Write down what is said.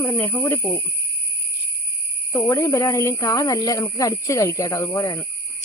നമ്മുടെ നെഹം കൂടി പോവും. തോടിന് ബലമാണെങ്കിലും കാ നല്ല നമുക്ക് കടിച്ച് കഴിക്കാം കേട്ടോ, അതുപോലെയാണ്.